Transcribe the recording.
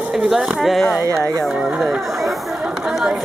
Have you got a pen? Yeah, I got one. Thanks.